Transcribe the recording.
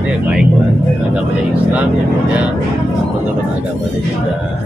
Ya baiklah, agamanya Islam ya pokoknya menurut agamanya juga.